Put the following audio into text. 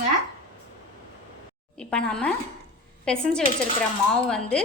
இப்போ நாம் பிசைஞ்சு வச்சுருக்கிற மாவு வந்து